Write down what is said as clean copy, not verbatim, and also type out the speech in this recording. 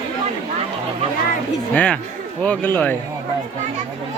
હે ઓગલો.